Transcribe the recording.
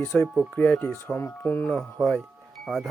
বিষয় প্রক্রিয়াটি সম্পূর্ণ হয় আধা।